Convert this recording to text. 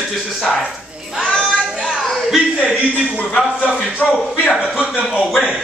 To society. My God. We say these people without self-control, we have to put them away.